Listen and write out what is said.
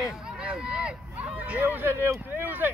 Close it, Leo, close it.